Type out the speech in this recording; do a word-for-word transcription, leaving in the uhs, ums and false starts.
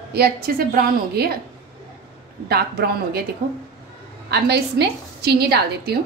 ये अच्छे से ब्राउन हो गई है, डार्क ब्राउन हो गया देखो। अब मैं इसमें चीनी डाल देती हूँ।